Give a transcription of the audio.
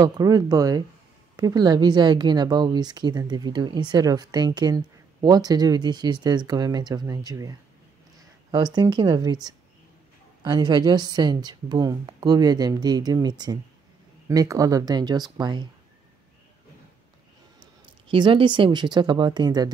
Rudeboy, people are busy arguing about Wizkid and Davido instead of thinking what to do with this useless government of Nigeria. I was thinking of it, and if I just send, boom, go where them they do meeting, make all of them just buy. He's only saying we should talk about things that